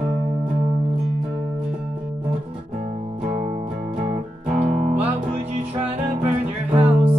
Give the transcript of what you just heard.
Why would you try to burn your house?